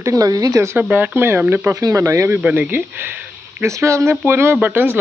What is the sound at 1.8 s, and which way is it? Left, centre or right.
Speech, right.